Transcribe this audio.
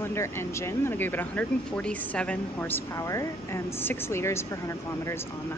Cylinder engine that'll give you about 147 horsepower and 6 liters per 100 kilometers on the